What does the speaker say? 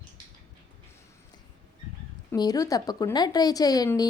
మీరు తప్పకుండా ట్రై చేయండి.